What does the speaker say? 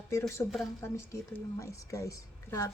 Pero sobrang tamis dito yung mais, guys. Grabe.